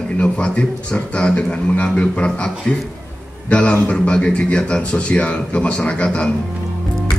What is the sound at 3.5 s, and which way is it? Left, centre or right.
A man's voice, left.